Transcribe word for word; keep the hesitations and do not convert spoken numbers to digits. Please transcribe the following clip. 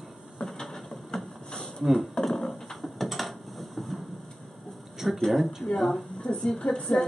Mm. Tricky, aren't you? Yeah, because you could say.